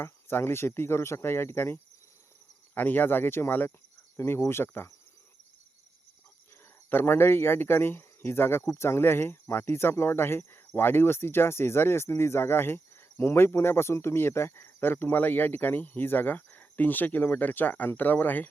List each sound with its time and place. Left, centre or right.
0.0 s speech: left
6.9 s speech: left